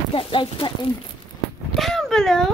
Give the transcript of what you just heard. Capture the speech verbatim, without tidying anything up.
That like button down below.